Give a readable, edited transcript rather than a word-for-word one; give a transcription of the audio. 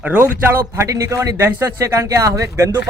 રોગચાળો ફાટી નીકળવાની દહેશત છે, કારણ કે આ હવે ગંદુ.